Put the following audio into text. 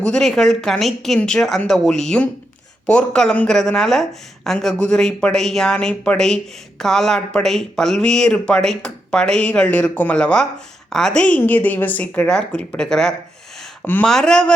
குதிரைகள் கனைக்கின்ற அந்த ஒலியும், போர்க்களம்ங்கிறதுனால அங்கே குதிரைப்படை, யானைப்படை, காலாட்படை, பல்வேறு படைகள் இருக்கும் அல்லவா, அதை இங்கே தெய்வ சேக்கிழார் குறிப்பிடுகிறார். மறவ.